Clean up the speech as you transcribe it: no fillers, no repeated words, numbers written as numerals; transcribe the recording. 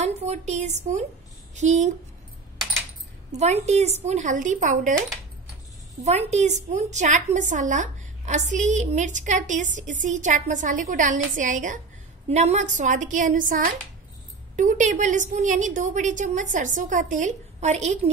1/4 teaspoon हींग, 1 teaspoon हल्दी powder, 1 teaspoon chaat masala. असली मिर्च का टेस्ट इसी चाट मसाले को डालने से आएगा। नमक स्वाद के अनुसार, 2 टेबल स्पून यानी 2 बड़े चम्मच सरसों का तेल और एक।